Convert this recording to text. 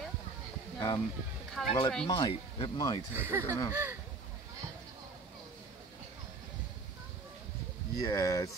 No? Well, it might. It might. I don't know. Yeah, it's